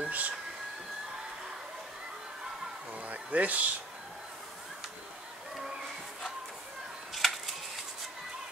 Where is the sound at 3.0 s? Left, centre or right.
Right.